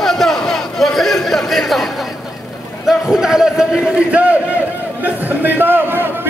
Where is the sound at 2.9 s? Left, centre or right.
Centre.